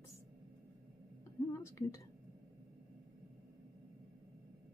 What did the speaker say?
I think that's good.